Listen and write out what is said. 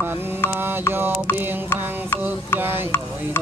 Hạnh vô biên thăng phước giai hội.